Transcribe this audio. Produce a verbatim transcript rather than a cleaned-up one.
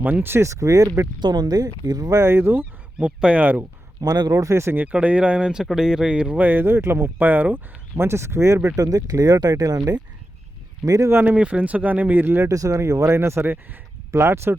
మంచి స్క్వేర్ బిట్తో ఉంది. ఇరవై ఐదు ముప్పై ఆరు మనకు రోడ్ ఫేసింగ్. ఇక్కడ ఈ రాయి నుంచి ఇక్కడ ఇరవై ఐదు, ఇట్లా ముప్పై ఆరు. మంచి స్క్వేర్ బిట్ ఉంది. క్లియర్ టైటిల్ అండి. మీరు కానీ, మీ ఫ్రెండ్స్ కానీ, మీ రిలేటివ్స్ కానీ ఎవరైనా సరే ప్లాట్స్.